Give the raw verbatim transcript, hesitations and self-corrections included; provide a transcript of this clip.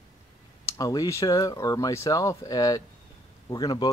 Alicia or myself at, we're gonna both.